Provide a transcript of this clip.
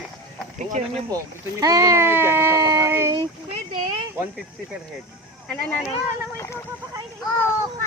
Kung ano niyo po, gusto niyo po lumangoy dyan, magpapakain. Hi! Pwede. 150 per head. Ano? Alam mo, ikaw papakain. Oo.